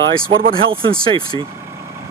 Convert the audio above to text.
Nice. What about health and safety?